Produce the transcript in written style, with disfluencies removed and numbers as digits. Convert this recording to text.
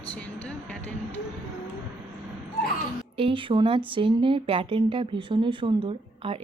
চেনটা প্যাটার্ন। এই সোনার চেনের প্যাটার্নটা ভীষণই সুন্দর। আর।